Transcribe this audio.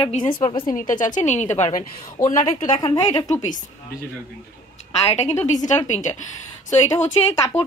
Business পারপাসে নিতে চাচ্ছেন, নিয়ে নিতে পারবেন। ওড়নাটা একটু দেখান ভাই, এটা two piece digital প্রিন্টের। আর এটা কিন্তু ডিজিটাল প্রিন্টের। সো এটা হচ্ছে কাপড়।